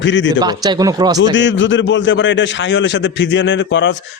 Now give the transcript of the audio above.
Free দিয়ে দেবো। বাচ্চায় কোনো ক্রস যদি বলতে পারে এটা শাহিওয়ালের সাথে ফিজিয়ানের ক্রস।